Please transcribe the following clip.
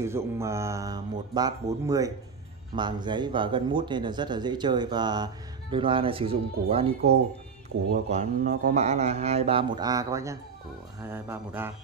Sử dụng một bát 40 màng giấy và gân mút nên là rất là dễ chơi. Và đôi loa này sử dụng của Anico, của quán nó có mã là 231A các bác nhé, của 231A.